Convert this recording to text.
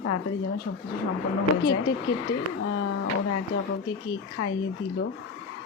তাড়াতাড়ি যেন সব কিছু সম্পন্ন হয়ে যায়। কেক টেক কেটে ওরা একে অপরকে কেক খাইয়ে দিল।